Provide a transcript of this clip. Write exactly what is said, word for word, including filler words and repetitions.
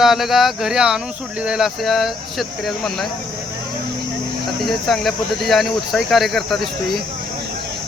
आलं का घरी आणून सोडली जाईल असं या शेतकऱ्याचं म्हणणं आहे. अतिशय चांगल्या पद्धतीचे आणि उत्साही कार्यकर्ता दिसतोय.